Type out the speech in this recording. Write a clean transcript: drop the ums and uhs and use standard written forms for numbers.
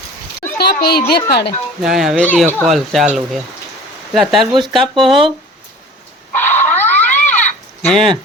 કાપે એ દેખાડે. અહીંયા વિડીયો કોલ ચાલુ છે. એટલે તરબૂચ કાપો હો? હે.